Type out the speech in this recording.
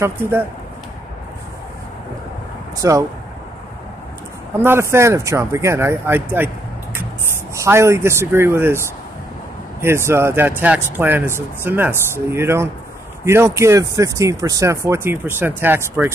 Trump do that? So, I'm not a fan of Trump. Again, I highly disagree with his that tax plan. It's a mess. You don't give 15%, 14% tax breaks.